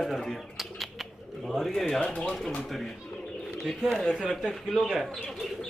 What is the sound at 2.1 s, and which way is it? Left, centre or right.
Speech, left.